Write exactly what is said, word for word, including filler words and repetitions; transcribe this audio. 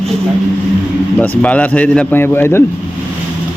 Balas-balas sa ilang pangyabo, idol.